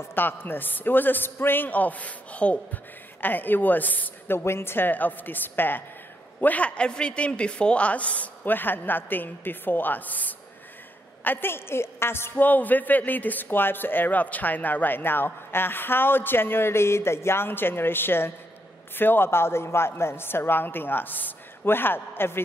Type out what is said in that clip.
Of darkness. It was a spring of hope, and it was the winter of despair. We had everything before us, we had nothing before us. I think it as well vividly describes the era of China right now and how generally the young generation feel about the environment surrounding us. We had everything.